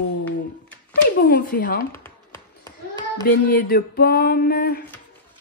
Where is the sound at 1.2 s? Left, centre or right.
Left.